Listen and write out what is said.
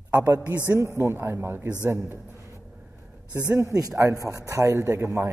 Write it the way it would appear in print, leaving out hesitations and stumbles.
Aber die sind nun einmal gesendet. Sie sind nicht einfach Teil der Gemeinde.